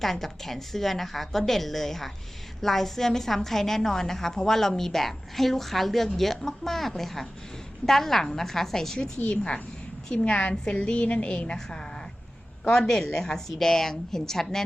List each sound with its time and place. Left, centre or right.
0.0 s a woman's voice: centre
9.0 s a woman's voice: left
12.8 s a woman's voice: centre